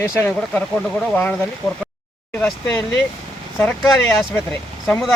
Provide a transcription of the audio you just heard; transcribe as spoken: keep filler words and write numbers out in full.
Patient ಕೂಡ ಕರ್ಕೊಂಡು ಕೂಡ ವಾಹನದಲ್ಲಿ ಕರ್ಕೊಂಡು ರಸ್ತೆಯಲ್ಲಿ ಸರ್ಕಾರಿ ಆಸ್ಪತ್ರೆ ಸಮುದಾಯ.